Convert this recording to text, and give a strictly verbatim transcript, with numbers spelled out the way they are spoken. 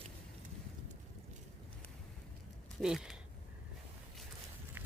นี่